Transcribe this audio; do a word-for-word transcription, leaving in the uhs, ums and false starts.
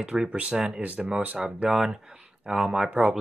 three percent is the most I've done. Um, I probably